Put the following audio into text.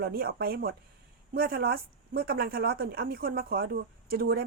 ล่านี้ออกไปให้หมด เมื่อกำลังทะเลาะกันเอามีคนมาขอดูจะดูได้